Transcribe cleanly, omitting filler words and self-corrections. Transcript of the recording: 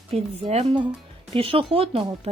Підземного пішохідного.